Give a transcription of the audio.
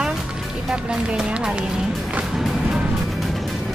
Kita belanjanya hari ini.